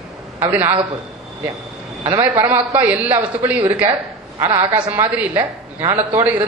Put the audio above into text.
அப்படின்னு ஆக போகுது இல்லையா? அந்த மாதிரி பரமாத்மா எல்லா வஸ்துக்களையும் இருக்கார். ஆனா ஆகாசம் மாதிரி இல்லை, ஞானத்தோடு.